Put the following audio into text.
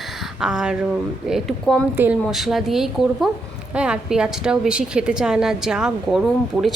আর একটু কম তেল মশলা দিয়েই করব। হ্যাঁ, আর পেঁয়াজটাও বেশি খেতে চায় না, যা গরম পড়েছে।